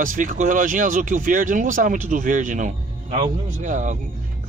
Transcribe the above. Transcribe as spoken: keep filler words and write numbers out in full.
Fica com o reloginho azul, que o verde, eu não gostava muito do verde, não. Alguns, é, alguns.